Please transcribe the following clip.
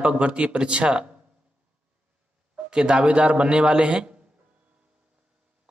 भर्ती परीक्षा के दावेदार बनने वाले हैं।